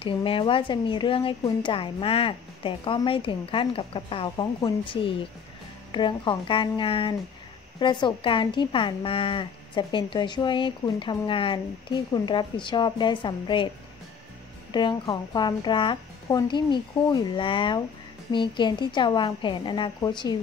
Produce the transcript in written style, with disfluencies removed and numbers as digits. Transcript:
ถึงแม้ว่าจะมีเรื่องให้คุณจ่ายมาก แต่ก็ไม่ถึงขั้นกับกระเป๋าของคุณฉีก เรื่องของการงาน ประสบการณ์ที่ผ่านมาจะเป็นตัวช่วยให้คุณทำงานที่คุณรับผิดชอบได้สำเร็จ เรื่องของความรัก คนที่มีคู่อยู่แล้ว มีเกณฑ์ที่จะวางแผนอนาคตชี